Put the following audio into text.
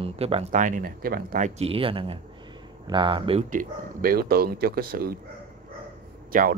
Cái bàn tay này nè, cái bàn tay chỉ ra nè, là biểu tượng cho cái sự chào.